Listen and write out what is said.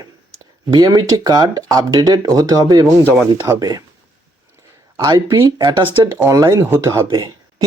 BMET card updated হতে হবে এবং জমা দিতে হবে। IP attested online হতে হবে।